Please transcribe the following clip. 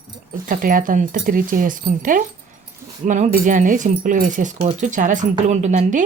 ఇట్లా క్లాత్ అంతా తిరిగి చేసుకుంటే మనం డిజైన్ అనేది సింపుల్గా వేసేసుకోవచ్చు. చాలా సింపుల్గా ఉంటుందండి.